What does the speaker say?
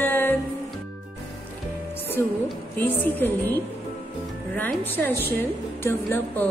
So basically, Rhymesession developer.